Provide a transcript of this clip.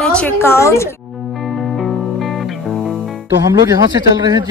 Checkout. तो हम लोग यहाँ से चल रहे हैं।